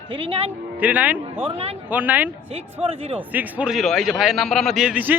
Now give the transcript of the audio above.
39 39 49 49 640। 640। এই যে ভাইয়ের নাম্বার আমরা দিয়ে দিচ্ছি।